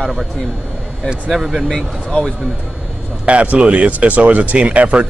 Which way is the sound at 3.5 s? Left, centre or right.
Right.